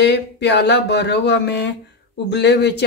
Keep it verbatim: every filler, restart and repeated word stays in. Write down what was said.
प्याला भरा हुआ मैं उबले हुए।